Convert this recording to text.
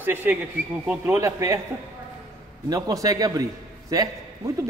Você chega aqui com o controle, aperta e não consegue abrir, certo? Muito bem.